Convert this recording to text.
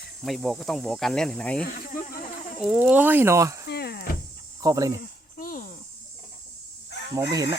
ไม่บอกก็ต้องบอกกันแล้วไหนๆโอ้ยเนาะ ครอบอะไรเนี่ย นี่ มองไม่เห็นนะ